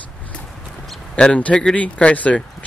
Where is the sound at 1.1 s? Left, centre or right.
Centre.